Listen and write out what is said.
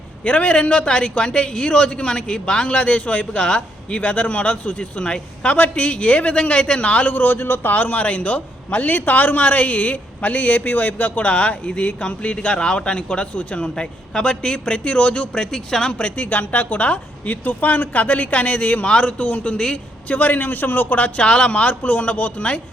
22వ తారీఖు అంటే ఈ రోజుకి మనకి బంగ్లాదేశ్ వైపుగా ఈ వెదర్ మోడల్ సూచిస్తున్నాయి. కాబట్టి ఏ విధంగా అయితే 4 రోజుల్లో తారుమారైందో మళ్ళీ తారుమారయ్యి మళ్ళీ ఏపీ వైపుగా కూడా ఇది కంప్లీట్గా రావటానికి కూడా సూచనలు ఉంటాయి. కాబట్టి ప్రతిరోజు, ప్రతి క్షణం, ప్రతి గంట కూడా ఈ తుఫాన్ కదలిక అనేది మారుతూ ఉంటుంది. చివరి నిమిషంలో కూడా చాలా మార్పులు ఉండబోతున్నాయి.